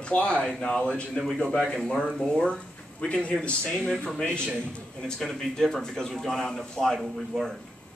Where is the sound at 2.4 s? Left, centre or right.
Centre.